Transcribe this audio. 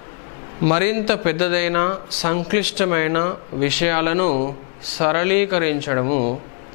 మరింత పెద్దదైన సంక్లిష్టమైన విషయాలను సరళీకరించడము.